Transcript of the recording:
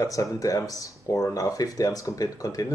At 70 amps or now 50 amps continuously.